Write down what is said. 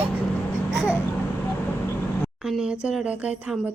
आणि याचा रडा काय थांबत.